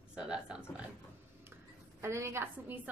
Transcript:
So that sounds fun. And then he got me